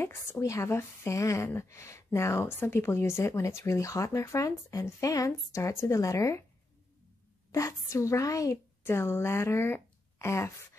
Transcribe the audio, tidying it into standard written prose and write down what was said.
Next, we have a fan. Now, some people use it when it's really hot, my friends, and fan starts with the letter. That's right, the letter F.